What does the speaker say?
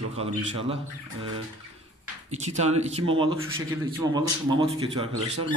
Bakalım inşallah. İki mamalık şu şekilde iki mamalık mama tüketiyor arkadaşlar.